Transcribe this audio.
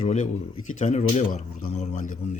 Röle, iki tane röle var burada normalde bunun.